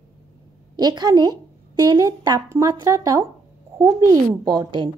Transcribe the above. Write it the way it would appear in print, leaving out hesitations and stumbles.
এখানে তেলের তাপমাত্রাটাও খুবই ইম্পর্টেন্ট।